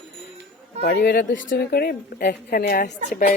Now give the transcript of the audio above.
বাড়ি ওরা দুষ্টুমি করে একখানে আসছে।